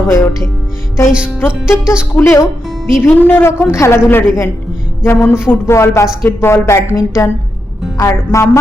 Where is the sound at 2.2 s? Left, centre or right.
Left.